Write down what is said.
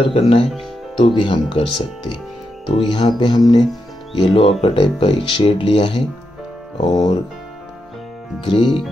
करना है तो भी हम कर सकते हैं। तो यहाँ पे हमने येलो ऑकर टाइप का एक शेड लिया है और ग्रे।